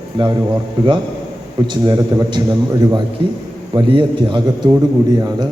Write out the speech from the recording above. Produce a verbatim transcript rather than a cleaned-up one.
എല്ലാവരും ഓർക്കുക, ഉച്ചനേരത്തെ ഭക്ഷണം ഒഴിവാക്കി വലിയ ത്യാഗത്തോടു കൂടിയാണ്.